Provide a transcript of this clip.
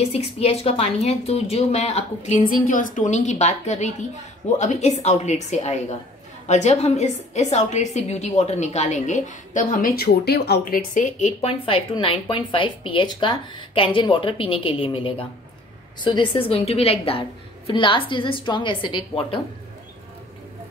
ये 6 pH का पानी है। तो जो मैं आपको क्लिनजिंग की और टोनिंग की बात कर रही थी वो अभी इस आउटलेट से आएगा। और जब हम इस आउटलेट से ब्यूटी वाटर निकालेंगे तब हमें छोटे आउटलेट से 8.5 टू 9.5 pH का कैंजन वाटर पीने के लिए मिलेगा। So this is going to be like that. फिर last is a strong acidic water.